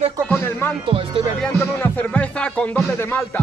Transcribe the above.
Con el manto, estoy bebiéndome una cerveza con doble de malta.